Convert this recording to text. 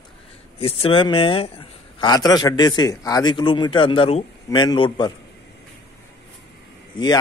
इस समय मैं हाथरस अड्डे से आधे किलोमीटर अंदर हूँ, मेन रोड पर। ये।